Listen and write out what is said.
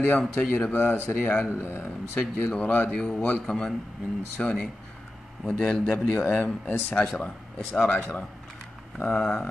اليوم تجربة سريعة مسجل وراديو وولكمان من سوني موديل WM S10 SR10.